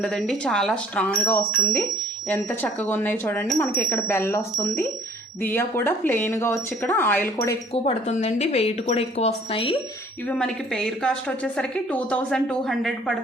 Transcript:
ఉండదండి, చాలా స్ట్రాంగ్గా వస్తుంది. ఎంత చక్కగా ఉన్నాయో చూడండి. మనకి ఇక్కడ బెల్ వస్తుంది. దియా కూడా ప్లెయిన్గా వచ్చి ఇక్కడ ఆయిల్ కూడా ఎక్కువ పడుతుందండి. వెయిట్ కూడా ఎక్కువ వస్తాయి. ఇవి మనకి పెయిర్ కాస్ట్ వచ్చేసరికి 2200 పడుతుంది.